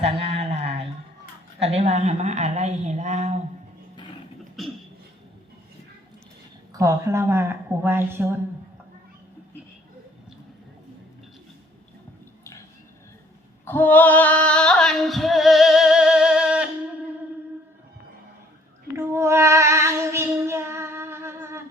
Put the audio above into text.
สง่าหลาย ก็เลยว่าให้มาอาลัยให้ลาว ขอคารวะผู้วายชนม์ ขออัญเชิญ ดวงวิญญาณ